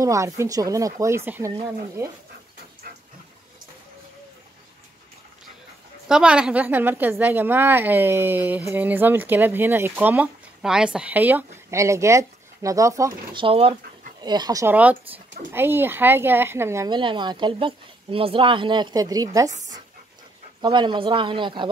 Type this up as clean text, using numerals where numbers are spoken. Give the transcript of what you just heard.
وعارفين شغلنا كويس إحنا بنعمل إيه. طبعا إحنا فتحنا المركز ده يا جماعة، نظام الكلاب هنا اقامه، رعاية صحية، علاجات، نظافة، شاور، حشرات، اي حاجة إحنا بنعملها مع كلبك. المزرعة هناك تدريب بس. طبعا المزرعة هناك.